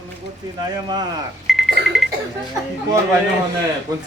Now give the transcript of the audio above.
গতি নাই আমার। কি করবাই নহনে? কোন।